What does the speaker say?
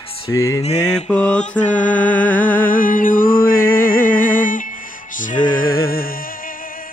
Suis né pour te louer. Je.